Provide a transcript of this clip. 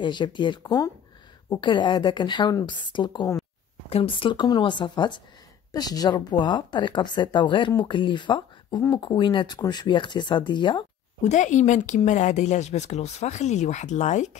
الإعجاب ديالكم. وكالعادة كنحاول كنبسط لكم الوصفات باش تجربوها بطريقة بسيطة وغير مكلفة وبمكونات تكون شوية اقتصادية. ودائما كما العادة الا عجبتك الوصفة خلي لي واحد like.